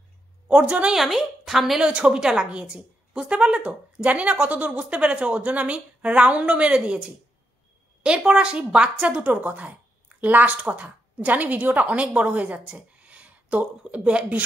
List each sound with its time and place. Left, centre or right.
0.5 s a woman's voice: centre
0.9 s a woman's voice: centre
1.8 s a woman's voice: centre
10.6 s speech: centre